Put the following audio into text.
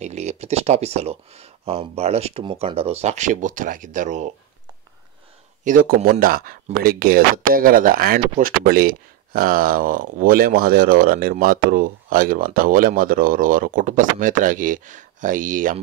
ಇಲ್ಲಿ ಪ್ರತಿಷ್ಠಾಪಿಸಲು ಬಹಳಷ್ಟು ಮುಖಂಡರು ಸಾಕ್ಷೀಭೂತರಾಗಿದ್ದರು. ಇದಕ್ಕೂ ಮುನ್ನ ಬೆಳಿಗ್ಗೆ ಸತ್ಯಾಗ್ರಹದ ಹ್ಯಾಂಡ್ ಪೋಸ್ಟ್ ಬಳಿ ಓಲೆ ಮಹಾದೇವರವರ ನಿರ್ಮಾತೃ ಆಗಿರುವಂತಹ ಓಲೆ ಮಹಾದೇವರವರು ಅವರ ಕುಟುಂಬ ಸಮೇತರಾಗಿ ಈ.